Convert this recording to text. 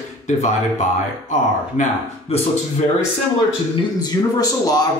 divided by R. Now, this looks very similar to Newton's universal law of